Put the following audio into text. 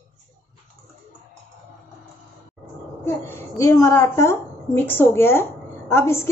ये हमारा आटा मिक्स हो गया है। अब इसके